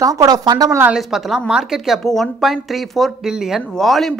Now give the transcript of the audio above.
ஸ்டாக்கோட fundamental analyse பார்த்தலாம். Market cap 1.34 trillion, volume.